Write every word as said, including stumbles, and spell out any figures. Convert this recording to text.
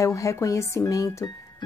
É o reconhecimento.